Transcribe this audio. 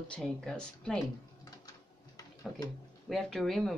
Take us plane. Okay, we have to remember.